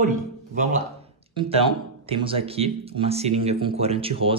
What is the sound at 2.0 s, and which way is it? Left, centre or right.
Speech, centre.